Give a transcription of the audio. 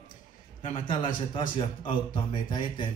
Nämä tällaiset asiat auttaa meitä eteenpäin.